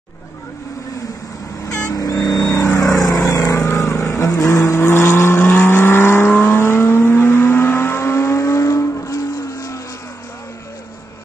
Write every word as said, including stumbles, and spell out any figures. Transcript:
(no speech)